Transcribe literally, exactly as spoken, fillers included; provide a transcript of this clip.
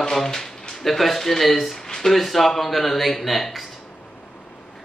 The question is, who is Starpong gonna link next?